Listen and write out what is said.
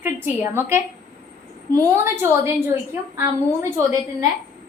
Trick ചെയ്യാം. Okay, മൂന്ന് ചോദ്യം ചോദിക്കും. ആ മൂന്ന് ചോദ്യത്തിന്റെ